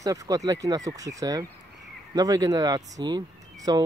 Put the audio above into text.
Na przykład leki na cukrzycę nowej generacji są